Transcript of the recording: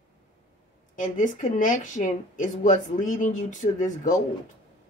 And this connection is what's leading you to this gold.